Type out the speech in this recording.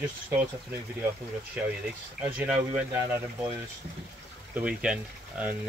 Just to start off a new video, I thought I'd show you this. As you know, we went down Adam Boyer's the weekend and